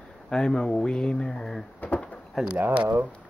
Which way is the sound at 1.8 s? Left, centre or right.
Left.